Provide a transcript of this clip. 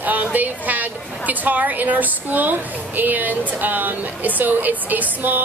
They've had guitar in our school, and so it's a small.